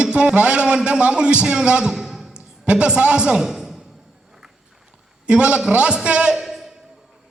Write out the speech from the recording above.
రాయడం అంటే మామూలు విషయం కాదు, పెద్ద సాహసం. ఇవాళ రాస్తే.